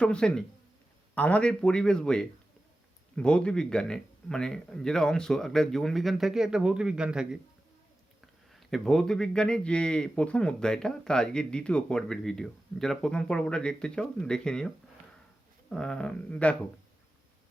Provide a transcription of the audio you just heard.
অষ্টম শ্রেণী আমাদের পরিবেশ বইয়ে ভৌতবিজ্ঞানে, মানে যেটা অংশ, একটা জীবনবিজ্ঞান থাকে, একটা ভৌতবিজ্ঞান থাকে। এই ভৌতবিজ্ঞানের যে প্রথম অধ্যায়টা, তা আজকে দ্বিতীয় পর্বের ভিডিও। যারা প্রথম পর্বটা দেখতে চাও দেখে নিও। দেখো।